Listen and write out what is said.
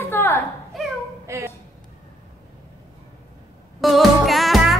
Eu. Boca.